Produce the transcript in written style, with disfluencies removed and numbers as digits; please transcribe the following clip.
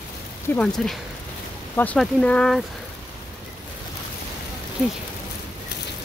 के भन्छ अरे, पशुपतिनाथ के।